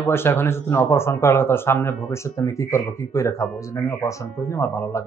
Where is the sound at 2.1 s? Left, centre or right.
Left.